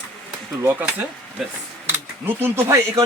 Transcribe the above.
একটু লক আছে, ব্যাস। নতুন তো ভাই।